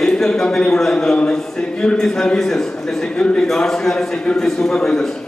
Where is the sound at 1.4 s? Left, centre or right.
Centre.